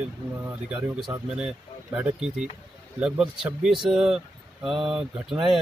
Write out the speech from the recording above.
अधिकारियों के साथ मैंने बैठक की थी। लगभग 26 घटनाएं।